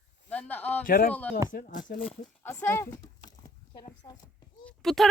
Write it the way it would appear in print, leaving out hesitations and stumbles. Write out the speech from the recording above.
Ben de abisi Kerem, olarak. Asel otur. Asel. Kerem sağ olsun. Bu taraf.